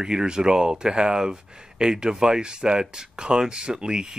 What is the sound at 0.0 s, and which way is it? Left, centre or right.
Speech, centre.